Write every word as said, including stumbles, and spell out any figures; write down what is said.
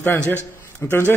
Sustancias. Entonces,